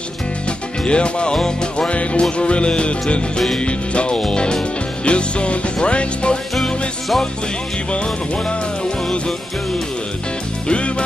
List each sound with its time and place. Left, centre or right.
0.8 s music: left
1.3 s music: left
1.9 s music: left
7.9 s music: left
10.7 s music: left